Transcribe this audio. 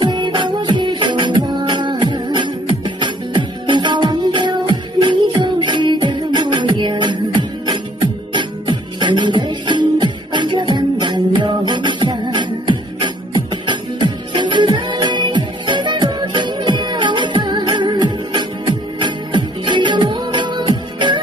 会把我去守望，无法忘掉你旧时的模样，想你的心伴着淡淡忧伤，相思的泪水在不停流淌，只有默默。